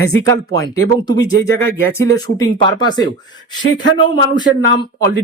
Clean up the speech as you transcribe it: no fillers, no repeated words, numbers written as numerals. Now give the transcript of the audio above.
Magical point. এবং তুমি যে জায়গায় গেছিলে শুটিং পারপাসেও, সেখানেও মানুষের নাম অলরেডি।